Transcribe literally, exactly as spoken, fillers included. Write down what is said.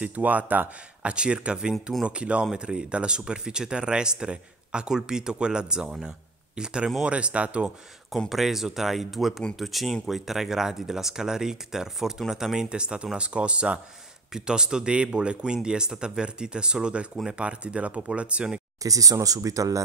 Situata a circa ventuno chilometri dalla superficie terrestre, ha colpito quella zona. Il tremore è stato compreso tra i due virgola cinque e i tre gradi della scala Richter. Fortunatamente è stata una scossa piuttosto debole, quindi è stata avvertita solo da alcune parti della popolazione che si sono subito allarmate.